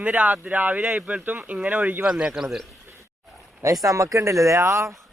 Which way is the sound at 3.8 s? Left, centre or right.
Right.